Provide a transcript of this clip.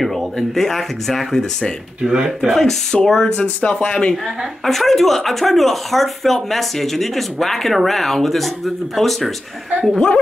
Year old, and they act exactly the same. Do they? They're playing swords and stuff. Like, I mean, I'm trying to do a heartfelt message, and they're just whacking around with the posters. What